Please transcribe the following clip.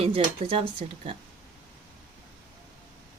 ചേർത്ത് ചതച്ചെടുക്കാം.